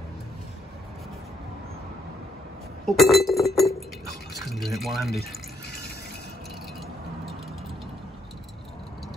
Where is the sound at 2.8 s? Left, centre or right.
Centre.